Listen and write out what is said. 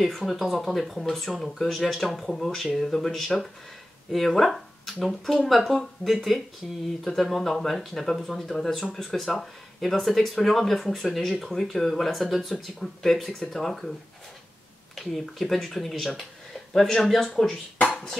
Ils font de temps en temps des promotions, donc je l'ai acheté en promo chez The Body Shop. Et voilà. Donc pour ma peau d'été, qui est totalement normale, qui n'a pas besoin d'hydratation plus que ça, et ben cet exfoliant a bien fonctionné. J'ai trouvé que voilà, ça donne ce petit coup de peps, etc. Qui est pas du tout négligeable. Bref, j'aime bien ce produit. Si